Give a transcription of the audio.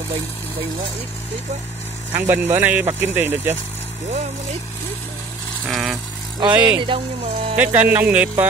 Bình nó ít clip á. Thằng Bình bữa nay bật kiếm tiền được chưa? Chưa, nó ít clip. À. Ơi, thì đông nhưng mà cái kênh nông nghiệp.